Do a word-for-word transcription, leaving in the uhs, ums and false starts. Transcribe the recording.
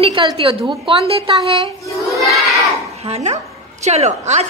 निकलती है, धूप कौन देता है? है ना। चलो आज।